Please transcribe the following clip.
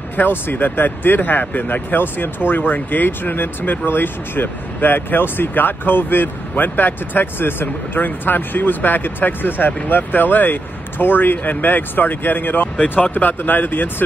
Kelsey, that that did happen, that Kelsey and Tory were engaged in an intimate relationship, that Kelsey got COVID, went back to Texas, and during the time she was back at Texas, having left LA, Tory and Meg started getting it on. They talked about the night of the incident.